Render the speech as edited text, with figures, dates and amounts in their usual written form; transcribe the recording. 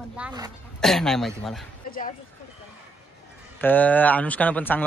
नाही माहिती मला. तर अनुष्कानं पण चांगला.